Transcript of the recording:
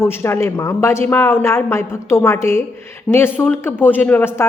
ભોજનાલયમાં અંબાજીમાં આવનાર માઈ ભક્તો માટે નિઃશુલ્ક ભોજન વ્યવસ્થા.